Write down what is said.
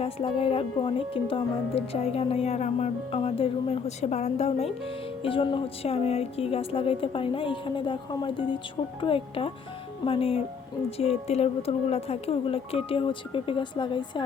গাছ লাগাই রাখবো অনেক, কিন্তু আমাদের জায়গা নাই আর আমাদের রুমের হচ্ছে বারান্দাও নাই, এই জন্য হচ্ছে আমি আর কি গাছ লাগাইতে পারি না। এখানে দেখো আমার দিদি ছোট্ট একটা মানে যে তেলের বোতলগুলো থাকে ওইগুলো কেটে হচ্ছে পেঁপে গাছ লাগাইছে।